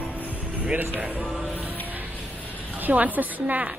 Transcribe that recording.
We get a snack. He wants a snack.